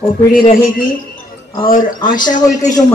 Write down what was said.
OPD रहेगी। और आशा बोल के जो।